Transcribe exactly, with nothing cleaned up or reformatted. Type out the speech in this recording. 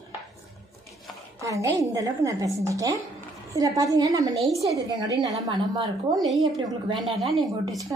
பாருங்கள், இந்த அளவுக்கு நான் பிசைஞ்சிட்டேன். இதில் பார்த்தீங்கன்னா நம்ம நெய் சேர்த்துருக்கங்காட்டி நல்லா மணமாக இருக்கும். நெய் எப்படி உங்களுக்கு வேண்டாம்னா நீங்கள் ஒரு டீஸ்பூன்.